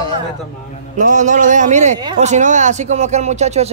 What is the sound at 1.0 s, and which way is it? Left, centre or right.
A woman's voice, right.